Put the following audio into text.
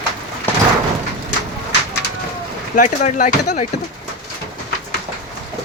লাইটটা দাও, লাইটটা দাও, লাইটটা দাও।